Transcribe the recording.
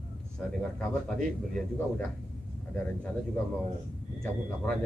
Saya dengar kabar tadi beliau juga udah ada rencana juga mau mencabut laporannya.